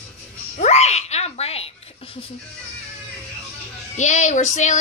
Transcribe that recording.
I'm back. Yay, we're sailing.